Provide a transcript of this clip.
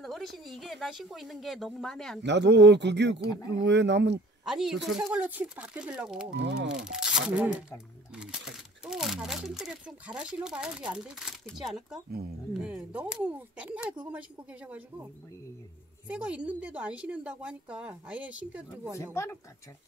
어르신이 이게 나 신고 있는 게 너무 마음에 안 들어. 나도 그게 왜 남은 아니 이거 새 걸로 바꿔주려고. 또 갈아 신더라도 좀 갈아 신어봐야지 안 되지 않을까? 네, 너무 맨날 그거만 신고 계셔가지고 새 거 있는데도 안 신는다고 하니까 아예 신겨드리고 하려고.